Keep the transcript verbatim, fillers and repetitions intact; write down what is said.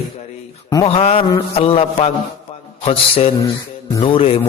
মহান আল্লাহ পাক হচ্ছেন নূরে।